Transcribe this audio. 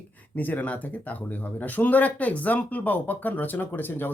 নিজেরা না থাকে তাহলে হবে না। সুন্দর একটা এক্সাম্পল বা উপাখ্যান রচনা করেছেন।